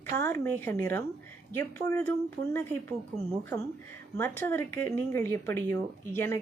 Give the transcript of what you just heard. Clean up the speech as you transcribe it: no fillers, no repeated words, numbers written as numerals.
கார்மேக நிறம், எப்பொழுதும் புன்னகை பூக்கும் முகம். மற்றவருக்கு நீங்கள் எப்படியோ எனக்கு.